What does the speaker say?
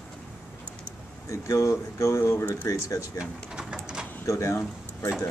Go over to create sketch again. Go down, right there.